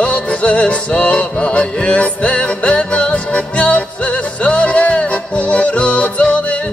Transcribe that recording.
Od Rzeszowa jestem, Bednarz, ja w Rzeszowie urodzony.